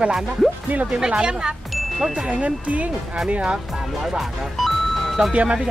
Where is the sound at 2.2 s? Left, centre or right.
Right.